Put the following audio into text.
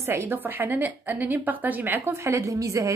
سعيدة وفرحانه انني ن partager معكم فحال هاد الهميزه.